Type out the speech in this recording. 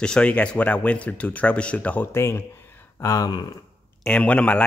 To show you guys what I went through to troubleshoot the whole thing. And one of my